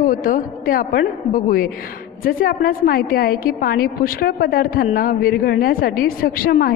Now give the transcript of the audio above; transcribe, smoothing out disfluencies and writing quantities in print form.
होतं ते आपण बघूया. जसे आपणास माहिती आहे की पाणी पुष्कळ पदार्थांना विरघळण्यासाठी सक्षम आहे.